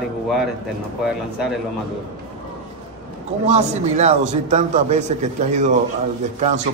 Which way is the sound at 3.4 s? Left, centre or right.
Right.